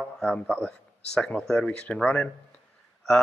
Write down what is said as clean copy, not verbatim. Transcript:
About the second or third week he's been running.